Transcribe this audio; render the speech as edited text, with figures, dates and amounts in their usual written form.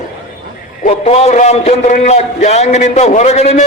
ಕೊತ್ವಾಲ್ ರಾಮಚಂದ್ರನ ಗ್ಯಾಂಗ್ನಿಂದ ಹೊರಗಡೆನೆ.